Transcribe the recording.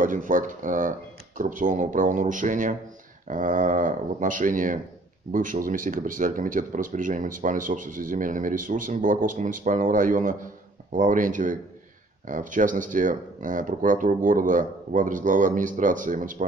Один факт коррупционного правонарушения в отношении бывшего заместителя председателя комитета по распоряжению муниципальной собственности и земельными ресурсами Балаковского муниципального района Лаврентьевой. В частности, прокуратура города в адрес главы администрации муниципального